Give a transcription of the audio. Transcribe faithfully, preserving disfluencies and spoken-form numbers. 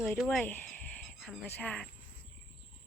วยด้วย ธรรมชาติ